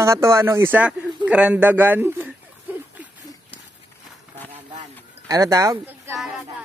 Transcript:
Nakakatuwa nung isa, karandagan. Karagan. Ano tawag? Karagan.